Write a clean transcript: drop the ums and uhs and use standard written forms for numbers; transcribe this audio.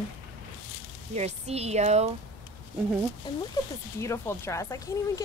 You're a CEO. Mm-hmm. And look at this beautiful dress. I can't even get